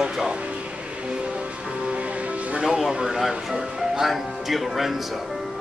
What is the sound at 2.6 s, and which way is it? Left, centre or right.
Speech, centre.